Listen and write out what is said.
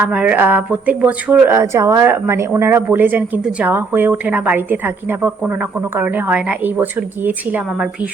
আমার প্রত্যেক বছর যাওয়া, মানে ওনারা বলে যান কিন্তু যাওয়া হয়ে ওঠে না, বাড়িতে থাকি না বা কোনো না কোনো কারণে হয় না। এই বছর গিয়েছিলাম, আমার ভীষণ।